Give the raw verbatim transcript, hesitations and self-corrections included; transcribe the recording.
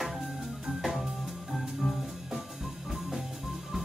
(no speech)